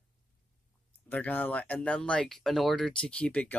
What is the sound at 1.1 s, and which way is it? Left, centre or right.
Speech, left.